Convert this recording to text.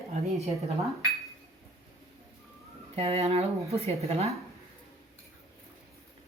அதையும் சேர்த்துக்கலாம். தேவையான அளவு உப்பு சேர்த்துக்கலாம்.